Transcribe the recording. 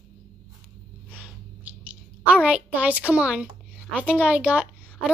Alright, guys, come on. I think I don't.